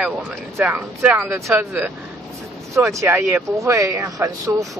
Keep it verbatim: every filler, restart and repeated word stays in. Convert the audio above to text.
我们这样这样的车子坐起来也不会很舒服。